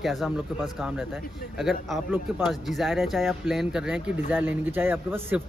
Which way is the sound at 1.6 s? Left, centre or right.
Centre.